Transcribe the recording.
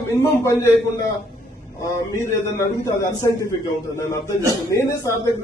Minimum పని చేయకుండా మీరు ఏదన్నా అడిగితే అది అన్సైంటిఫిక్ గా ఉంటుంది. నన్ను అర్థం చేసుకోండి. నేనే సార్ దగ్గర.